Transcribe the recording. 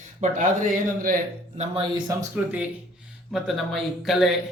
But ಆದರೆ ಏನಂದರೆ, ನಮ್ಮ ಈ ಸಂಸ್ಕೃತಿ ಮತ್ತು ನಮ್ಮ ಈ ಕಲೆ.